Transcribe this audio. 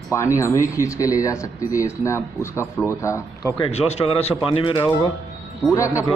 पानी हमें ही खींच के ले जा सकती थी, इतना उसका फ्लो था। तो आपका एग्जॉस्ट वगैरह सब पानी में रहा होगा? पूरा का।